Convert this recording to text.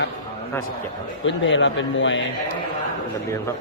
57ครับ พื้นเพเราเป็นมวย เหมือนเดิมครับ